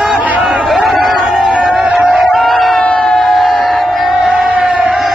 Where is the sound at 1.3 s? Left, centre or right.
Centre.